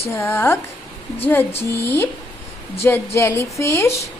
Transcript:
Jug, J jeep, J jellyfish.